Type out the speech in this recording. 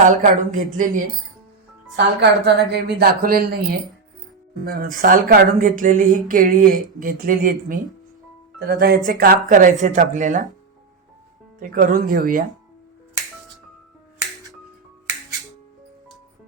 साल काढून घेतलेली आहे. साल काढताना काही मी दाखवलेलं नाही आहे. साल काढून घेतलेली ही केळी आहे, घेतलेली आहेत मी. तर आता ह्याचे काप करायचे आहेत आपल्याला, ते करून घेऊया.